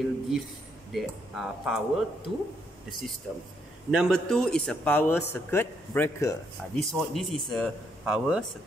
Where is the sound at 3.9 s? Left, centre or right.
Centre.